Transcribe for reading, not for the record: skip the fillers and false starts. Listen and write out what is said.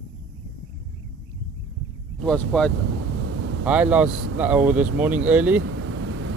It was quite high last or this morning early.